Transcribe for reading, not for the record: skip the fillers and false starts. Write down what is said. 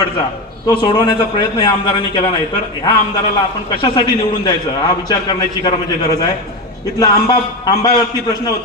तो सोडवण्याचा प्रयत्न ह्या आमदारांनी केला नाही, तर ह्या आमदाराला आपण कशासाठी निवडून द्यायचं हा विचार करण्याची खरं म्हणजे गरज आहे. इथला आंबावरती प्रश्न होता.